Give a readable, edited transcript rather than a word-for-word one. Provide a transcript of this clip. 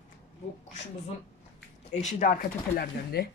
Bu kuşumuzun eşi de arka tepelerdendi.